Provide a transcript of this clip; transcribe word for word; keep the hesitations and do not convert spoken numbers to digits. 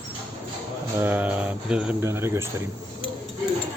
Ee, bir de dedim döneri göstereyim.